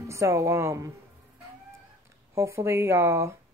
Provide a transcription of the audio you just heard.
So, hopefully y'all